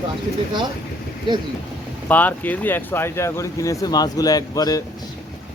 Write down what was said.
80 টাকা কেজি। পার কেজি 180 টাকা করে কিনেছে মাছগুলো একবারে।